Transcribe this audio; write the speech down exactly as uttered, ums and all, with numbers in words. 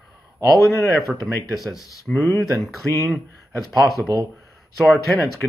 All in an effort to make this as smooth and clean as possible so our tenants can